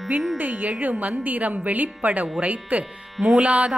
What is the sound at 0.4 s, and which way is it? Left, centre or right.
A woman's voice, right.